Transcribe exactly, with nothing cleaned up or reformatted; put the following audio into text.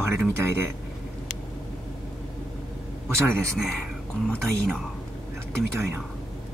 れるみたいで、おしゃれですね。これまたいいな。やってみたいな。